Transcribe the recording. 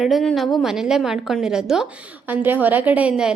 ಎರಡೂ ನಾವು ಮನೆಯಲ್ಲೇ ಮಾಡ್ಕೊಂಡಿರೋದು, ಅಂದರೆ ಹೊರಗಡೆಯಿಂದ.